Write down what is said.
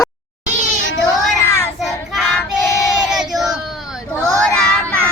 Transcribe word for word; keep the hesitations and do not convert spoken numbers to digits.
દોરા સરખા પહેરજો, ધોરા.